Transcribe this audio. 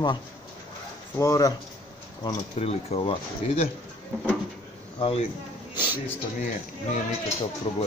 Flora, on otprilike ovako ide, ali isto nije nikakav problem.